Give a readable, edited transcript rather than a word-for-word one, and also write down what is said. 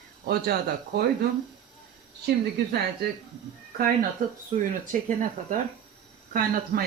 Ocağa da koydum. Şimdi güzelce kaynatıp suyunu çekene kadar kaynatmaya.